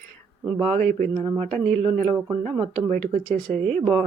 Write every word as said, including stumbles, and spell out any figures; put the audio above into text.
బాగా అయిపోయింది అనమాట. నీళ్ళు నిలవకుండా మొత్తం బయటకు వచ్చేసాయి. బా.